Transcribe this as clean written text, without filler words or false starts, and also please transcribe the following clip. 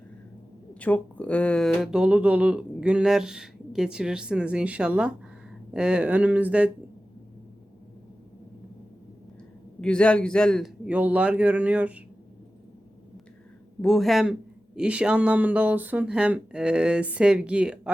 Çok dolu dolu günler geçirirsiniz inşallah. Önümüzde güzel güzel yollar görünüyor. Bu hem iş anlamında olsun hem sevgi,